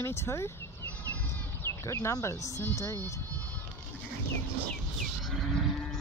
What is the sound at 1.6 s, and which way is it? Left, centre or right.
Speech, left.